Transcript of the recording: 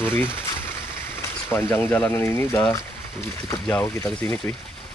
Sepanjang jalanan ini udah cukup jauh kita ke sini cuy.